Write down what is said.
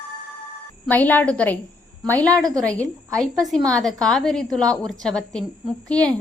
மயிலாடுதுறையில் ஐப்பசி மாத காவிரி துலா உற்சவத்தின் முக்கிய